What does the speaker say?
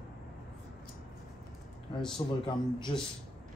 All right, so look, I'm just